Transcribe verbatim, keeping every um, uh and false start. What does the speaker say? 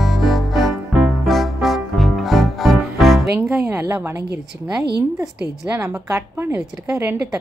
வெங்காயம் நல்லா வணங்கிருச்சுங்க. இந்த ஸ்டேஜில் நம்ம கட் பண்ணி வச்சுருக்க ரெண்டு.